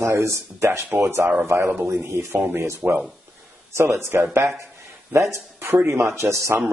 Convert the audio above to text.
Those dashboards are available in here for me as well. So let's go back. That's pretty much a summary.